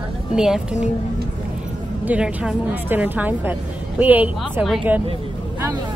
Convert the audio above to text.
In the afternoon, dinner time, almost dinner time, but we ate, so we're good.